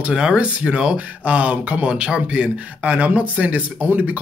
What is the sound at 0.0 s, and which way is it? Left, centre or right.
Speech, centre.